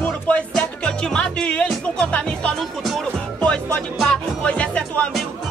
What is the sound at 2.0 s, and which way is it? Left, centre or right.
Speech, centre.